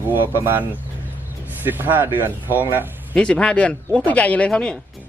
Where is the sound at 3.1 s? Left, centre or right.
Centre.